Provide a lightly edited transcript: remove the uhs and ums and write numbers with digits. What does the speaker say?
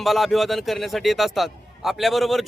अभिवादन करण्यासाठी येत असतात. आपल्याबरोबर.